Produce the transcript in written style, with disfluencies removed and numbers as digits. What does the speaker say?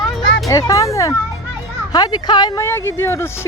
Efendim? Hadi kaymaya gidiyoruz şimdi.